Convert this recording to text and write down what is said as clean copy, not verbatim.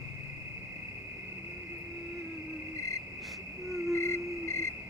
(no speech)